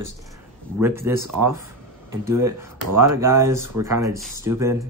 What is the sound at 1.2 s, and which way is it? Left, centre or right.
Speech, right.